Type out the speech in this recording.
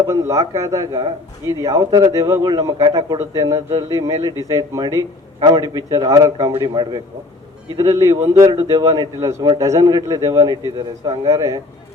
ಬಂದು ಲಾಕ್ ಆದಾಗ ಇದು ಯಾವ ಥರ ದೆವ್ವಗಳು ನಮ್ಮ ಕಾಟ ಕೊಡುತ್ತೆ ಅನ್ನೋದ್ರಲ್ಲಿ ಮೇಲೆ ಡಿಸೈಡ್ ಮಾಡಿ comedy picture, horror comedy ಮಾಡಬೇಕು. ಇದರಲ್ಲಿ ಒಂದು ಎರಡು ದೆವ್ವನ ಇಟ್ಟಿಲ್ಲ, ಸುಮಾರು ಡಜನ್ ಗಟ್ಟಲೆ ದೆವ್ವನ ಇಟ್ಟಿದ್ದಾರೆ. ಸೊ ಹಂಗಾರೆ.